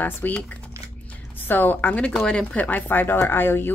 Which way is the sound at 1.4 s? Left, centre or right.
Left.